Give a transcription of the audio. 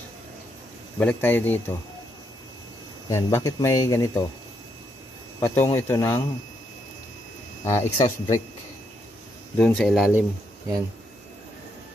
Balik tayo dito. Yan, bakit may ganito? Patungo ito ng exhaust brake doon sa ilalim. Yan.